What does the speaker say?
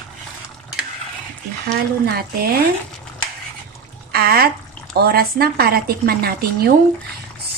Ihalo natin. At oras na para tikman natin yung